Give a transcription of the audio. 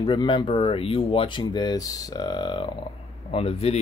Remember, you watching this on the video.